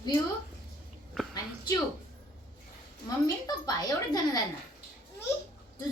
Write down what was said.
विहू आणि चिऊ, मम्मी आणि पप्पा एवढेच जण जाणार.